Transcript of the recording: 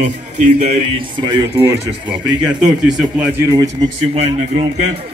И дарить свое творчество. Приготовьтесь аплодировать максимально громко.